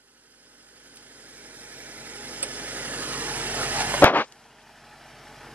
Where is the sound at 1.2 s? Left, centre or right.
Right.